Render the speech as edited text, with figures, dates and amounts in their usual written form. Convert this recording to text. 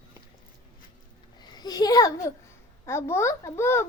Abu Abu Abu.